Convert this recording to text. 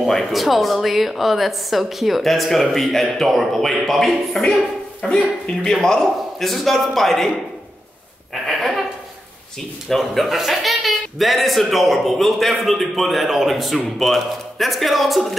My goodness. Totally. Oh, that's so cute. That's gonna be adorable. Wait, Bobby, come here. Come here. Can you be a model? This is not for biting. See? No, no. That is adorable. We'll definitely put that on him soon, but let's get on to the